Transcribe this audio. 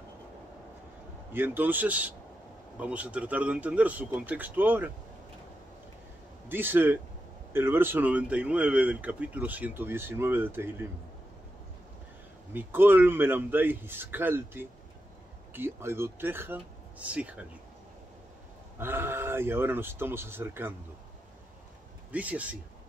Y entonces vamos a tratar de entender su contexto ahora. Dice el verso 99 del capítulo 119 de Tehilim: Mikol melamdai hiskalti ki aidoteja sijali. Ah, y ahora nos estamos acercando. Dice así.